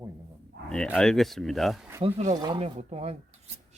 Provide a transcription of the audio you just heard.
있는 겁니다. 예, 알겠습니다. 선수라고 하면 보통 한